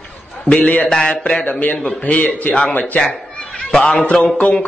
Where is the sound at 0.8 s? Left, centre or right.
Centre.